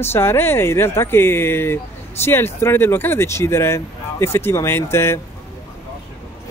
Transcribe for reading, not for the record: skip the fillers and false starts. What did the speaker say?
Pensare in realtà che sia il titolare del locale a decidere effettivamente.